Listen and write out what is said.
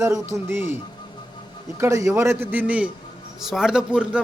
జరుగుతుంది. ఇక్కడ ఎవరైతే దీన్ని స్వార్థపూరిత.